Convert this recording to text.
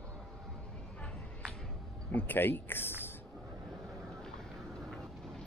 And cakes.